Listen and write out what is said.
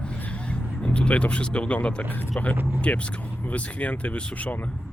No tutaj to wszystko wygląda tak trochę kiepsko, wyschnięte, wysuszone.